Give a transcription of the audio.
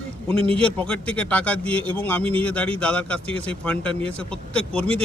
উনি নিজের পকেট থেকে টাকা দিয়ে এবং আমি নিজে দাঁড়িয়ে দাদার কাছ থেকে সেই ফান্ডটা নিয়ে এসে প্রত্যেক কর্মীদের।